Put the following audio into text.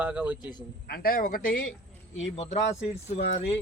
బాగా వచ్చేసింది. అంటే ఒకటి ఈ ముద్రా సీడ్స్ వారి.